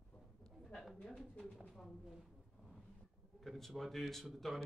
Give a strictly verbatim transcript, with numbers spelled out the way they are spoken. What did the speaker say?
That was the other two can find them. Getting some ideas for the dining.